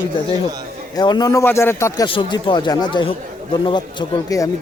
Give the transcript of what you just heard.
যাই হোক, অন্য অন্য বাজারে টাটকা সবজি পাওয়া যায় না। যাই হোক, ধন্যবাদ সকলকে। আমি।